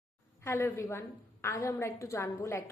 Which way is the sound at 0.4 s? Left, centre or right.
Left.